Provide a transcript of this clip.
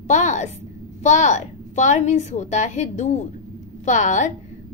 पास। फार, फार means होता है दूर। फार।